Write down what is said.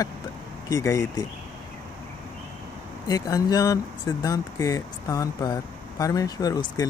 की गई थी। एक अनजान सिद्धांत के स्थान पर परमेश्वर उसके।